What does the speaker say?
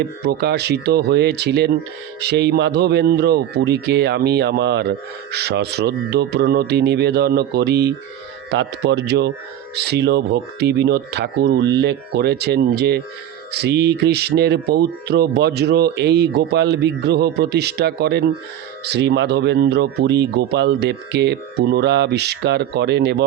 প্রকাশিত হয়েছিলেন, সেই মাধবেন্দ্র পুরীকে আমি আমার সশ্রদ্ধ প্রণতি নিবেদন করি। তাৎপর্য: শ্রীল ভক্তিবিনোদ ঠাকুর উল্লেখ করেছেন যে শ্রীকৃষ্ণের পৌত্র বজ্র এই গোপাল বিগ্রহ প্রতিষ্ঠা করেন। শ্রী মাধবেন্দ্র পুরী গোপাল দেবকে পুনরাবিষ্কার করেন এবং।